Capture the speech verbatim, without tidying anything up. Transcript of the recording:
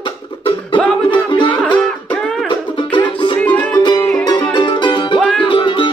Open up your heart, girl, can't you see I need you? Well,